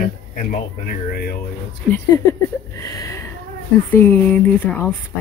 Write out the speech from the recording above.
And malt vinegar aioli. That's good stuff. Let's see, these are all spicy.